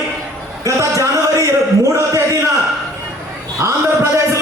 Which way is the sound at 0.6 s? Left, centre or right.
Right.